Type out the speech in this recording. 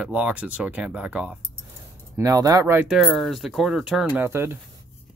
It locks it so it can't back off. Now that right there is the quarter turn method.